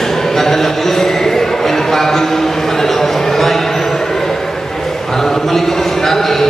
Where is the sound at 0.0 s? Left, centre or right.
Centre.